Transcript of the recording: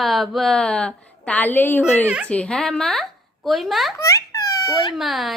বাবা, তাহলেই হয়েছে। হ্যাঁ মা, কই মা, কই মা?